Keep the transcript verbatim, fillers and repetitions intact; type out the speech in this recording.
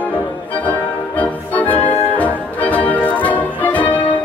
(no speech)